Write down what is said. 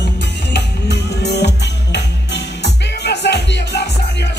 Big up yourself, Dave, alongside your.